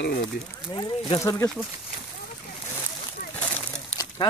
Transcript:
قص القصبة.